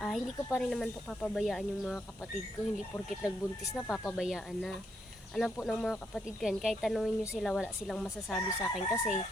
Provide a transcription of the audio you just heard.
Hindi ko pa rin naman po papabayaan yung mga kapatid ko. Hindi porket nagbuntis na papabayaan na. Alam po ng mga kapatid ko yan, kahit tanungin nyo sila, wala silang masasabi sa akin kasi.